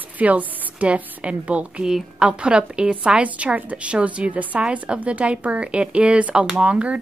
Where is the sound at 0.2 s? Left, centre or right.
Right.